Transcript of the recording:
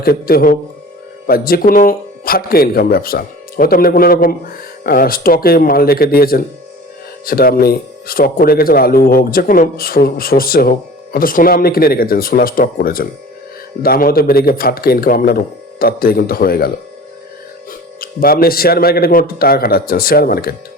ক্ষেত্রে হোক বা যে কোনো ফাটকে ইনকাম ব্যবসা, হয়তো আপনি কোনো রকম স্টকে মাল রেখে দিয়েছেন, সেটা আপনি স্টক করে রেখেছেন, আলু হোক, যে কোনো সর্ষে হোক, হয়তো সোনা আপনি কিনে রেখেছেন, সোনা স্টক করেছেন, দাম হয়তো বেড়ে গিয়ে ফাটকে ইনকাম আপনার তার থেকে কিন্তু হয়ে গেল। বা আপনি শেয়ার মার্কেটে কোনো টাকা খাটাচ্ছেন, শেয়ার মার্কেট।